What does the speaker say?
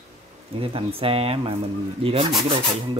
Những tỉnh thành xa mà mình đi đến những cái đô thị không.